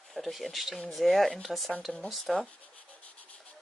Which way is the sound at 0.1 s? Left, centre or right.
Centre.